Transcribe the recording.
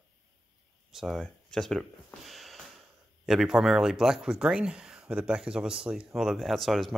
So just a bit of, it'll be primarily black with green, where the back is obviously, well, the outside is